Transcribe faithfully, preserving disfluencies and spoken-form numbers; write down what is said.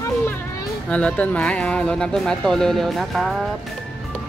ต้นไม้ อ่ารดต้นไม้อ่ารดน้ำต้นไม้โตเร็วๆนะครับ